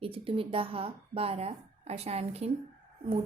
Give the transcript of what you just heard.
इथे तुम्ही 10, 12 अशा आणखीन.